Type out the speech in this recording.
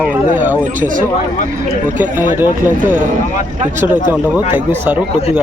ఉంది ఆవు వచ్చేసి. ఓకే, రేట్లు అయితే ఫిక్స్డ్ అయితే ఉండవు, తగ్గిస్తారు కొద్దిగా.